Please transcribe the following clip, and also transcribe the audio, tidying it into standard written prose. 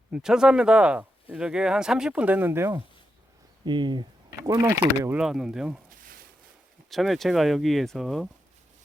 천사입니다. 이렇게 한 30분 됐는데요. 이 꼴망 쪽에 올라왔는데요. 전에 제가 여기에서